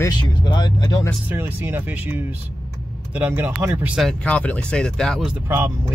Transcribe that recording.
Issues, but I don't necessarily see enough issues that I'm going to 100% confidently say that that was the problem.